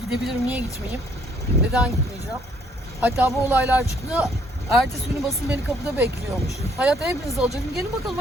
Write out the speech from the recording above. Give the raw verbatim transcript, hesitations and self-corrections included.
Gidebilirim, niye gitmeyeyim? Neden gitmeyeceğim? Hatta bu olaylar çıktı. Ertesi günü basın beni kapıda bekliyormuş. Hayatta hepiniz alacaktım. Gelin bakalım.